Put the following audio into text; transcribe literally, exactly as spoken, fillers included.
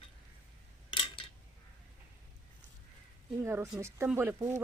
ഇങ്ക റോസിന് ഇഷ്ടം പോലെ പൂ.